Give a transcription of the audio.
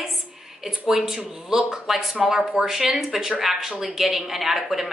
It's going to look like smaller portions, but you're actually getting an adequate